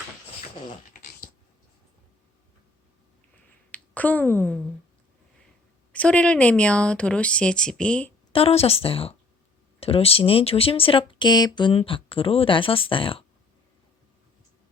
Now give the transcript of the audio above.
쿵! 소리를 내며 도로시의 집이 떨어졌어요. 도로시는 조심스럽게 문 밖으로 나섰어요.